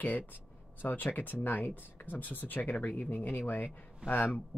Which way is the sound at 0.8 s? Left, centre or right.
Left.